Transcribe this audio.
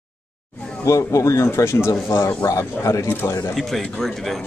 What were your impressions of Rob? How did he play today? He played great today.